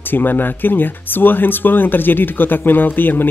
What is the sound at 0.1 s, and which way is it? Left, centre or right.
Speech, left.